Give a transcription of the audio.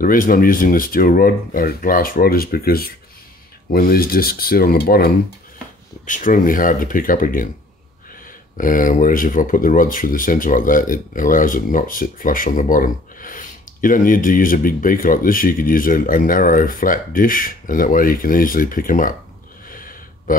The reason I'm using the steel rod, a glass rod, is because when these discs sit on the bottom, extremely hard to pick up again. Whereas if I put the rod through the center like that, it allows it not sit flush on the bottom. You don't need to use a big beaker like this. You could use a narrow flat dish, and that way you can easily pick them up. But